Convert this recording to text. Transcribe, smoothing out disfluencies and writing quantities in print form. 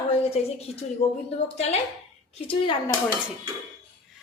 হয়ে গেছে। এই যে খিচুড়ি, গোবিন্দভোগ চালের খিচুড়ি রান্না করেছি।